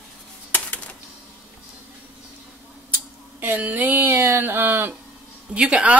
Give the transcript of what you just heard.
And then you can